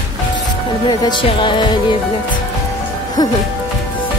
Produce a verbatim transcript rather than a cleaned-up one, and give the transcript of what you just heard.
البنات هادشي غالي البنات.